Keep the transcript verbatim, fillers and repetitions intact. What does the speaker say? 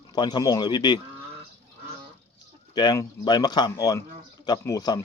ฟันขมงเลยพี่บี้ แกงใบมะขามอ่อนกับหมูสาม